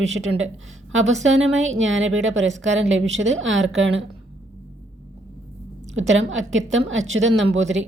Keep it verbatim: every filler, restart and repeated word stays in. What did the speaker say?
ലഭിച്ചിട്ടുണ്ട്. അവസാനമായി ജ്ഞാനപീഠ പുരസ്കാരം ലഭിച്ചത് ആർക്കാണ്? ഉത്തരം അക്കിത്തം അച്യുതൻ നമ്പൂതിരി.